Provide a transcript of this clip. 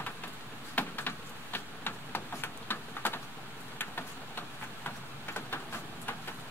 (no speech)